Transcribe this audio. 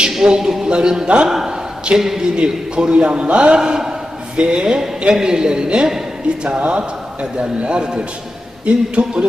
Olduklarından kendini koruyanlar ve emirlerine itaat edenlerdir. İn.